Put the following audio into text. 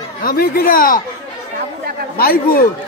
আমি কিনা মাইবু।